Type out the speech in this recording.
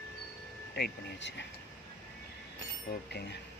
Tight பண்ணியாச்சு. ஓகேங்க.